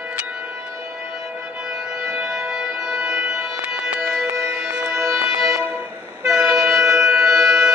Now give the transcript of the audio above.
(no speech)